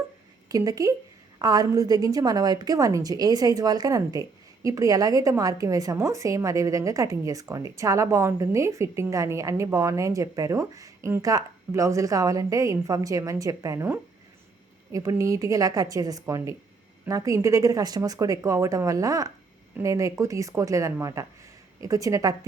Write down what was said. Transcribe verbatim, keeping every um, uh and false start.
కిందకి arm loose తగ్గించి మన వైపుకి వన్ ఇంచ్, ఏ సైజు వాళ్ళకైనా అంతే. ఇప్పుడు ఎలాగైతే మార్కింగ్ వేసామో సేమ్ అదే విధంగా కటింగ్ చేసుకోండి. చాలా బాగుంటుంది ఫిట్టింగ్ కానీ అన్నీ బాగున్నాయని చెప్పారు. ఇంకా బ్లౌజులు కావాలంటే ఇన్ఫామ్ చేయమని చెప్పాను. ఇప్పుడు నీట్గా ఇలా కట్ చేసేసుకోండి. నాకు ఇంటి దగ్గర కస్టమర్స్ కూడా ఎక్కువ అవ్వటం వల్ల నేను ఎక్కువ తీసుకోవట్లేదు అనమాట. ఇక చిన్న టక్.